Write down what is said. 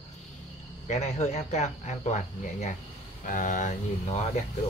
Cái này hơi áp cao, an toàn, nhẹ nhàng, nhìn nó đẹp, cái độ.